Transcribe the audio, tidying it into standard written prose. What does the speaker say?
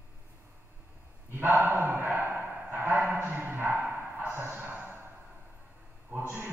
2番ホームから栄町行きが発車します。ご注意。